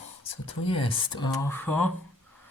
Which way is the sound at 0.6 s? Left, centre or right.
Centre.